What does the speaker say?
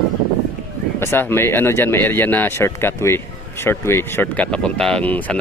Basta may ano dyan, may area na shortcut way, short way, shortcut papuntang San